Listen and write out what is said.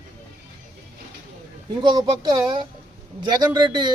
ఇంకొక పక్క జగన్ రెడ్డి.